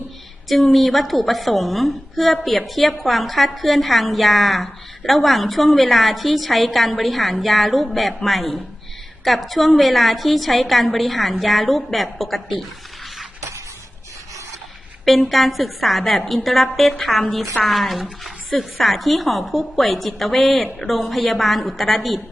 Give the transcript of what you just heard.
จึงมีวัตถุประสงค์เพื่อเปรียบเทียบความคลาดเคลื่อนทางยา ระหว่างช่วงเวลาที่ใช้การบริหารยารูปแบบใหม่ กับช่วงเวลาที่ใช้การบริหารยารูปแบบปกติ เป็นการศึกษาแบบ Interrupted Time Design ศึกษาที่หอผู้ป่วยจิตเวช โรงพยาบาลอุตรดิตถ์